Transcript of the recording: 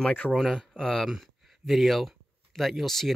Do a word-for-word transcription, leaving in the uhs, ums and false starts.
My Corona um, video that you'll see.